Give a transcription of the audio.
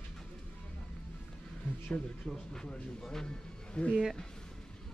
I'm sure they're close to where you buy them. Here. Yeah.